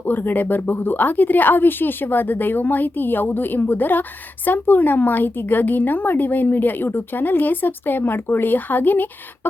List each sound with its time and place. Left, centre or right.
0.0 s a woman's voice: left